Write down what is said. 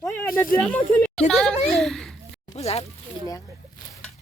Bur zaq bifnaeq.